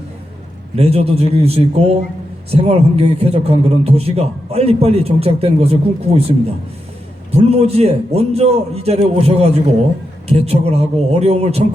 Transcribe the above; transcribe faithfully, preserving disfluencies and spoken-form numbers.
레저도 즐길 수 있고 생활 환경이 쾌적한 그런 도시가 빨리빨리 정착되는 것을 꿈꾸고 있습니다. 불모지에 먼저 이 자리에 오셔가지고 개척을 하고 어려움을 참고.